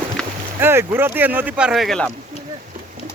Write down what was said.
এই গুঁড়ো দিয়ে নদী পার হয়ে গেলাম।